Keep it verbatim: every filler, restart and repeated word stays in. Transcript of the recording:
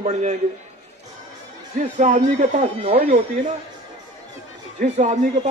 बन जाएंगे। जिस आदमी के पास नॉलेज होती है ना, जिस आदमी के पास।